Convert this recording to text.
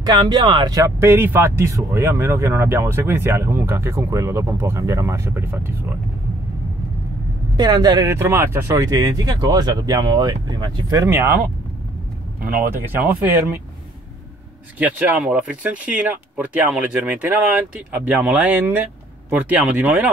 Cambia marcia per i fatti suoi, a meno che non abbiamo il sequenziale, comunque anche con quello dopo un po' cambierà marcia per i fatti suoi. Per andare in retromarcia, solita identica cosa, dobbiamo, vabbè, prima ci fermiamo, una volta che siamo fermi schiacciamo la frizioncina, portiamo leggermente in avanti, abbiamo la N, portiamo di nuovo in